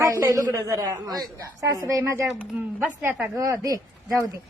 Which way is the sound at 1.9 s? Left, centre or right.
Right.